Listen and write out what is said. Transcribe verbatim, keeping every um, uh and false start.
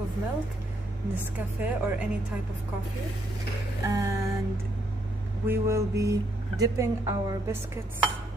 Of milk, Nescafe or any type of coffee, and we will be dipping our biscuits.